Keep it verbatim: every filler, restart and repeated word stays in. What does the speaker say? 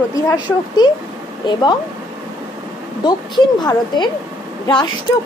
প্রতিহার শক্তি এবং দক্ষিণ ভারতের রাষ্ট্র।